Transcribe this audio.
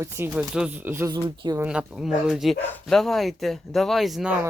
Оці зозульки молоді. Давайте, давай з нами.